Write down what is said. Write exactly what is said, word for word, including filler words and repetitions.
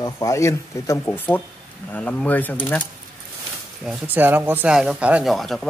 Khóa yên cái tâm cổ phốt là năm mươi xăng ti mét. Chiếc xe nó có size nó khá là nhỏ cho các bạn.